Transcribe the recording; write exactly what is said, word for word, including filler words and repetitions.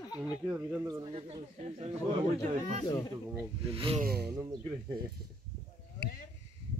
Me queda mirando con una cara así, da vuelta despacito, como que no, no me cree.